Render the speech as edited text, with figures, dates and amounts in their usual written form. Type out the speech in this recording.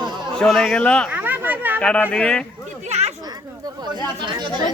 চলে গেল কাটা দিয়ে।